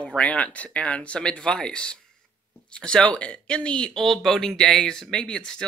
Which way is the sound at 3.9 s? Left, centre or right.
Centre.